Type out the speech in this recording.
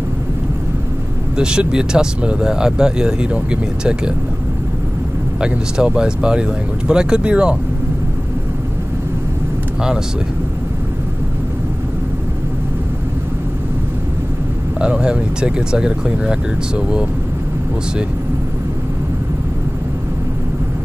This should be a testament of that. I bet you he don't give me a ticket. I can just tell by his body language, but I could be wrong. Honestly. I don't have any tickets. I got a clean record, so we'll see.